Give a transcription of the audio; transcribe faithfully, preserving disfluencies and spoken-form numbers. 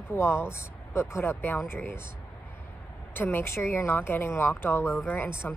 Walls, but put up boundaries to make sure you're not getting walked all over and something.